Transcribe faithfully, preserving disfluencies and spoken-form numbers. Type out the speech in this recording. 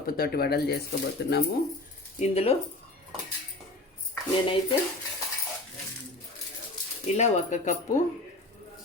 తోటి వడలు చేసుకోబోతున్నాము. ఇందులో నేనైతే ఇలా ఒక కప్పు.